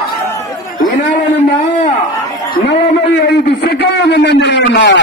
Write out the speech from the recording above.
వినాలనుందా? 45 సెకండ్లు ముందంజలో ఉన్నారు.